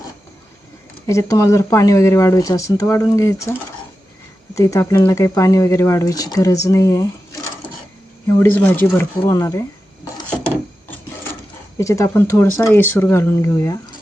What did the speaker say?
याच्यात तुम्हाला जर पाणी वगैरे वाढवायचं असेल तर वाढवून घ्यायचं. आता इथं आपल्याला काही पाणी वगैरे वाढवायची गरज नाही आहे, एवढीच भाजी भरपूर होणार आहे. याच्यात आपण थोडासा येसूर घालून घेऊया.